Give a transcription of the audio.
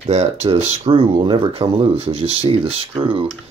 That screw will never come loose. As you see, the screw